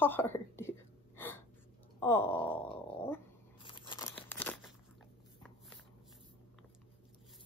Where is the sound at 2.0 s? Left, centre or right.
Centre.